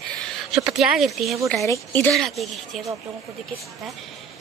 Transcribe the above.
जो पत्तियाँ गिरती है वो डायरेक्ट इधर आके गिरती है, तो आप लोगों को दिख ही सकता है।